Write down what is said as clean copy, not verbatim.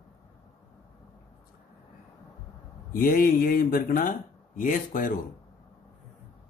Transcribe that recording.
ஏயும் ஏயும் பெருக்குனா ஏ ஸ்கொயர் வரும்.